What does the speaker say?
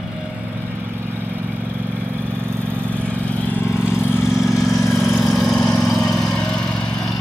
(no speech)